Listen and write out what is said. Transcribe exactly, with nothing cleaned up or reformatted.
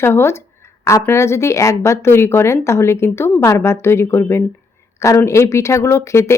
সহজ। আপনারা যদি একবার তৈরি করেন তাহলে কিন্তু বারবার তৈরি করবেন, কারণ এই পিঠাগুলো খেতে।